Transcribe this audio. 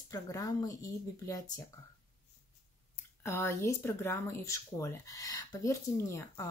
Программы и в библиотеках. Есть программы и в школе. Поверьте мне,